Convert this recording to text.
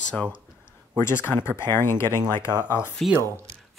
So we're just kind of preparing and getting like a feel.